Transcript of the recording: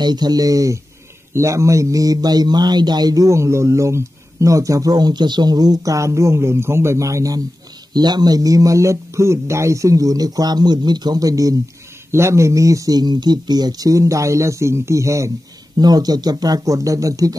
ในทะเล และไม่มีใบไม้ใดร่วงหล่นลงนอกจากพระองค์จะทรงรู้การร่วงหล่นของใบไม้นั้น และไม่มีเมล็ดพืชใดซึ่งอยู่ในความมืดมิดของแผ่นดิน และไม่มีสิ่งที่เปียกชื้นใดและสิ่งที่แห้งนอกจากจะปรากฏในบันทึก